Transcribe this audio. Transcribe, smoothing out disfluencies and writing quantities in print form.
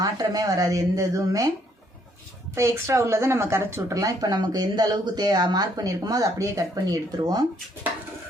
மாற்றமே வராது எந்த இதுவுமே. இப்போ எக்ஸ்ட்ரா உள்ளதை நம்ம கரைச்சி விட்டுறலாம். இப்போ நமக்கு எந்த அளவுக்கு மார்க் பண்ணியிருக்கோமோ அதை அப்படியே கட் பண்ணி எடுத்துருவோம்.